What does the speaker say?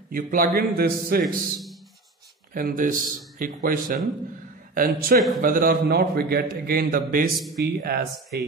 You plug in this 6 in this equation and check whether or not we get again the base P as 8.